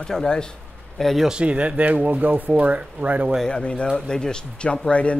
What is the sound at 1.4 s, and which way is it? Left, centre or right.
Speech, right.